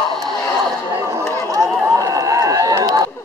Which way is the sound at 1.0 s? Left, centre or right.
Right.